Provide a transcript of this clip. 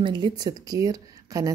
للتذكير قناة.